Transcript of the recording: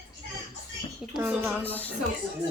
Witam was.